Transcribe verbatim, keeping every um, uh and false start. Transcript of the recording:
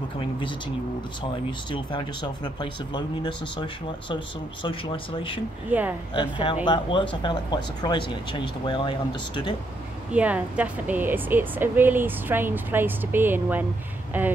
Coming and visiting you all the time, you still found yourself in a place of loneliness and social social social isolation. Yeah, And how definitely. that works, I found that quite surprising, and it changed the way I understood it. Yeah, definitely. It's it's a really strange place to be in when uh,